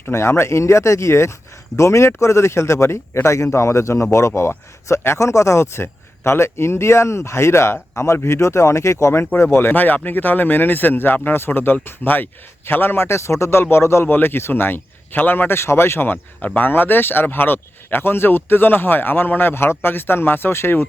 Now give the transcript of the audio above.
নাই। আমরা ইন্ডিয়াতে গিয়ে ডোমিনেট করে যদি খেলতে পারি, এটাই কিন্তু আমাদের জন্য বড় পাওয়া। সো এখন কথা হচ্ছে, তাহলে ইন্ডিয়ান ভাইরা আমার ভিডিওতে অনেকেই কমেন্ট করে বলে, ভাই আপনি কি তাহলে মেনে নিছেন যে আপনারা ছোট দল? ভাই, খেলার মাঠে ছোট দল বড় দল বলে কিছু নাই, খেলার মাঠে সবাই সমান। আর বাংলাদেশ আর ভারত এখন যে উত্তেজনা হয়, আমার মনে হয় ভারত পাকিস্তান ম্যাচেও সেই